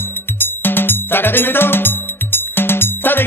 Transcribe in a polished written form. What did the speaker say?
తగదిమితో.